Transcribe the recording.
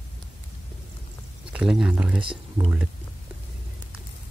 Sekali nyantol guys, bulat.